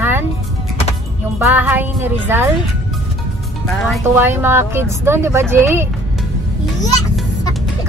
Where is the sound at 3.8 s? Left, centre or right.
Centre.